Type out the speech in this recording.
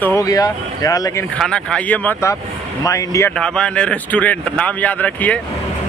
तो हो गया यहाँ, लेकिन खाना खाइए मत आप। माँ India dhaba and restaurant नाम याद रखिए।